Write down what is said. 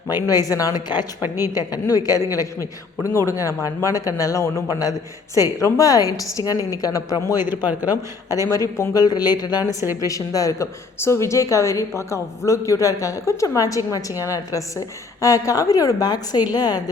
Mind வைஸை நானும் catch பண்ணிட்டேன். கண்ணு வைக்காதீங்க லக்ஷ்மி, விடுங்க விடுங்க, நம்ம அன்பான கண்ணெல்லாம் ஒன்றும் பண்ணாது. சரி, ரொம்ப இன்ட்ரெஸ்டிங்கான இன்றைக்கான ப்ரமோ எதிர்பார்க்குறோம். அதே மாதிரி பொங்கல் ரிலேட்டடான செலிப்ரேஷன் தான் இருக்கும். ஸோ விஜய் காவேரி பார்க்க அவ்வளோ க்யூட்டாக இருக்காங்க. கொஞ்சம் மேட்சிங்கான ட்ரெஸ்ஸு. காவேரியோட பேக் சைடில் அந்த